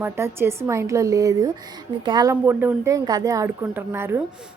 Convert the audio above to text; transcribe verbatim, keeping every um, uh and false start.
Chess మా ఇంట్లో లేదు. ఇంకా క్యారం బోర్డు ఉంటే ఇంకా అదే ఆడుకుంటున్నారు.